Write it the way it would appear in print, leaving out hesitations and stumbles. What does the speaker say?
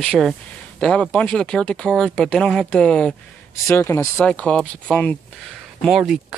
Sure, they have a bunch of the character cards, but they don't have the Cirque and the Cyclops from more of the